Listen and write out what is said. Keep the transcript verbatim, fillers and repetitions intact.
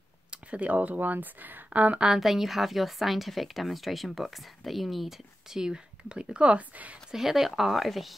for the older ones. Um, and then you have your scientific demonstration books that you need to complete the course. So here they are over